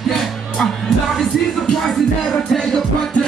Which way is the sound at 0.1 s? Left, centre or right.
Centre.